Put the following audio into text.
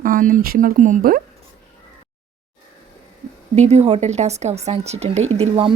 നിമിഷങ്ങൾക്ക് മുമ്പ് BB hotel task അവസാനിച്ചിട്ടുണ്ട്. ഇതിൽ വൻ